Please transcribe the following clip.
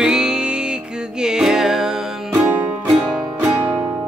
Week again.